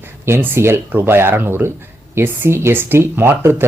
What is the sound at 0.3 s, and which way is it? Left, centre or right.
Speech, right.